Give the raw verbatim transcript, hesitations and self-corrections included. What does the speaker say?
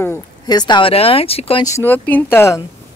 Restaurante e continua pintando.